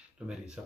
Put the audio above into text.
De är.